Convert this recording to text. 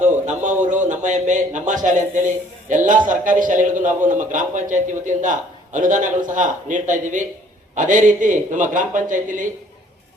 ನಮ್ಮ ಊರು ನಮ್ಮ ಹೆಮ್ಮೆ ನಮ್ಮ ಶಾಲೆ ಅಂತೇಳಿ ಎಲ್ಲಾ ಸರ್ಕಾರಿ ಶಾಲೆಗಳಿಗೂ ನಾವು ನಮ್ಮ ಗ್ರಾಮ ಪಂಚಾಯತಿ ವತಿಯಿಂದ ಅನುದಾನಗಳು ಸಹ ನೀಡ್ತಾ ಇದ್ದೀವಿ. ಅದೇ ರೀತಿ ನಮ್ಮ ಗ್ರಾಮ ಪಂಚಾಯತಿಲಿ.